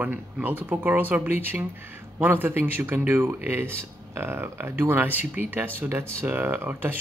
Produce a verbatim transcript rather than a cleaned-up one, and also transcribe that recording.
When multiple corals are bleaching, one of the things you can do is uh, do an I C P test. So that's uh, or test.